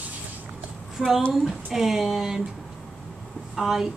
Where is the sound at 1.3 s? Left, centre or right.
Centre.